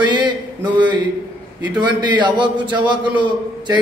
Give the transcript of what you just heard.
నువ్వు ఇటువంటి అవాకు చవాకులు.